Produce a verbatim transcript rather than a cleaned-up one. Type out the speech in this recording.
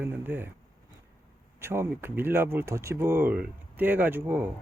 했는데 처음 그 밀랍을 덧집을 떼 가지고.